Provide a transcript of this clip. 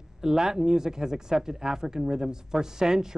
Latin music has accepted African rhythms for centuries.